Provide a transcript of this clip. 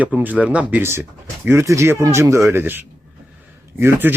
Yapımcılarından birisi. Yürütücü yapımcım da öyledir. Yürütücü